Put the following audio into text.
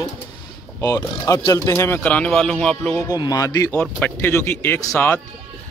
और अब चलते हैं, मैं कराने वाला हूँ आप लोगों को मादी और पट्ठे जो कि एक साथ।